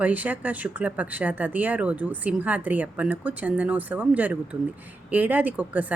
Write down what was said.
వైశాఖ శుక్లపక్ష తదియా రోజు సింహాద్రి అప్పన్నకు చందనోత్సవం జరుగుతుంది. ఏడాదికొక్కసారి.